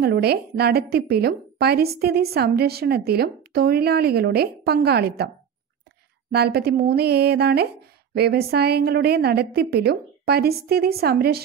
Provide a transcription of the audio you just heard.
നടത്തിപ്പിലും പരിസ്ഥിതി സംരക്ഷണത്തിലും തൊഴിലാളികളുടെ പങ്കാളിത്തം. 43 ഏതാണ്? വ്യവസായങ്ങളുടെ നടത്തിപ്പിലും പരിസ്ഥിതി സംരക്ഷണ.